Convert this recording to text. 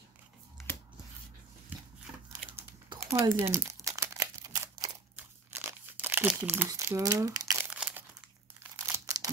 Troisième petit booster.